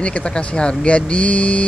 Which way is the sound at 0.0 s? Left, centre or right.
Left.